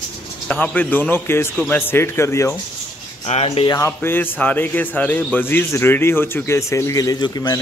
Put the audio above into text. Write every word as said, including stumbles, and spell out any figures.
यहाँ पे दोनों केस को मैं सेट कर दिया हूँ एंड यहाँ पे सारे के सारे बजीज रेडी हो चुके हैं सेल के लिए, जो कि मैंने।